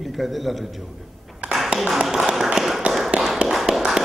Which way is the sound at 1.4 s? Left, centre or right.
Right.